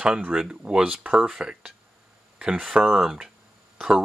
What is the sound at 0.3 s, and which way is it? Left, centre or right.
Speech, centre.